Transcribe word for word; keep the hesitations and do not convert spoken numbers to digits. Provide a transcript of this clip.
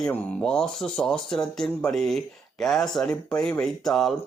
வாஸ்து சாஸ்திரத்தின்படி case அடுப்பை வைத்தால்.